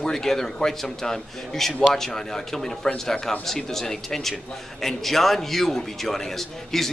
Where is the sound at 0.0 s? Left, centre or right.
Centre.